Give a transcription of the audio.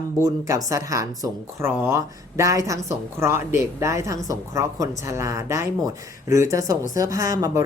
บุญกับสถานสงเคราะห์ ได้ทั้งสงเคราะห์เด็กได้ทั้งสงเคราะห์คนชราได้หมด หรือจะส่งเสื้อผ้ามาบ